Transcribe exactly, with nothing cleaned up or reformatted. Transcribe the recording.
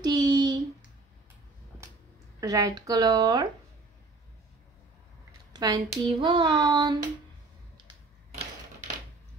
Red color. Twenty-one.